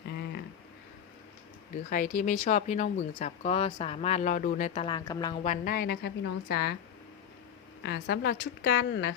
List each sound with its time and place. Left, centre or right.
1.9 s speech: left; by 5.4 s centre
5.4 s a woman's voice: left
7.9 s a woman's voice: left